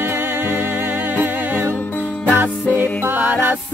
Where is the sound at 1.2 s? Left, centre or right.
Right.